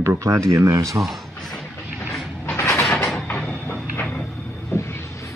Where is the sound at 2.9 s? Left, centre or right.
Centre.